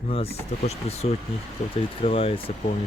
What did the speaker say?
У нас також присутній, тобто відкривається повністю.